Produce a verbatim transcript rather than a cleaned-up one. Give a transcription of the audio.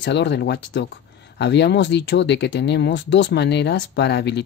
Del Watchdog. Habíamos dicho de que tenemos dos maneras para habilitar.